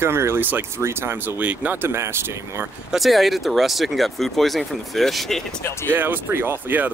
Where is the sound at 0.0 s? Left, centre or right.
Right.